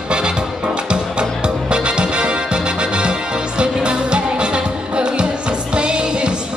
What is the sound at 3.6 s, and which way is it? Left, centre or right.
Music, right.